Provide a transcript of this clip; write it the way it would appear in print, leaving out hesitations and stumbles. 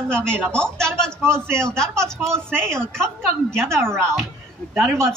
Available. Dal bhat for sale, dal bhat for sale. Come, come, gather around. Dal bhat.